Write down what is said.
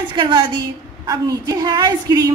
करवा दी। अब नीचे है आइसक्रीम।